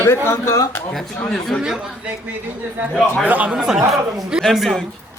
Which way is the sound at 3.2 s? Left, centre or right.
Right.